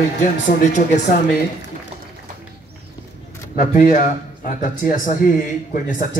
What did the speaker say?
James Ondicho Gesami, na pia atatia sahihi kwenye.